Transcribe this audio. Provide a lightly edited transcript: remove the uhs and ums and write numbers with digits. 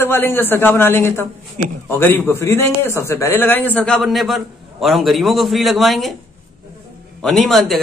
लगवा लेंगे जब सरकार बना लेंगे तब, और गरीब को फ्री देंगे, सबसे पहले लगाएंगे सरकार बनने पर, और हम गरीबों को फ्री लगवाएंगे। और नहीं मानते।